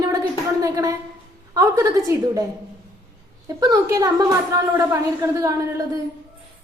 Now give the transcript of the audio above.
ഇവിടെ കെട്ടിക്കൊണ്ട് നിൽക്കണേ? അവൾക്കിതൊക്കെ ചെയ്തൂടെ? എപ്പോ നോക്കിയാലും അമ്മ മാത്രമാണല്ലോ ഇവിടെ പണിയെടുക്കണത് കാണാനുള്ളത്.